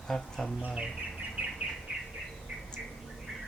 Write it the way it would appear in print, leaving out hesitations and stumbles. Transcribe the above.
พักทำไม